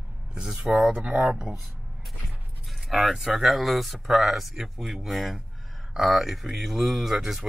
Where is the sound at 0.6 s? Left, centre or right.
Centre.